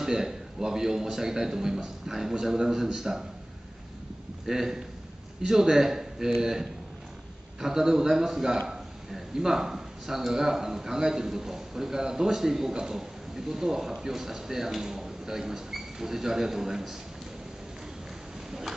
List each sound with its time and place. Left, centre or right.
0.0 s a man's voice: centre
4.5 s a man's voice: centre
18.5 s a sound: centre